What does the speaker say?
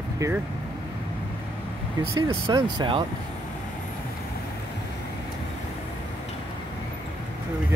Here. You can see the sun's out. Here we